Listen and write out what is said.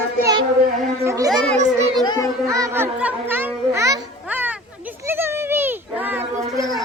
सगळे जण दिसले नाही. हा? दिसले तुम्ही बी?